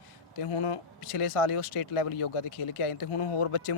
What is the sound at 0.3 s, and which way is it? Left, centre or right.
Speech, left.